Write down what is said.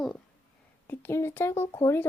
느낌도 짧고 거리도.